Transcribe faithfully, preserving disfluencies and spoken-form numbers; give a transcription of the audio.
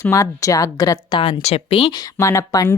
తస్మాత్ జాగ్రత్త అని చెప్పి మన పండి.